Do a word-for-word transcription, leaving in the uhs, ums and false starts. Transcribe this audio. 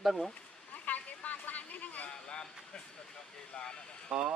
ដឹងហ៎? ខែគេបាក់ឡាននេះហ្នឹងហើយ។ ឡាន។ អូ។